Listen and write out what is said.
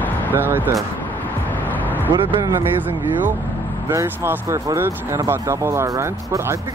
That right there. Would have been an amazing view. Very small square footage and about double our rent, but I think